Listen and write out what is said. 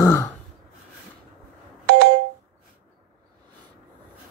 (no speech)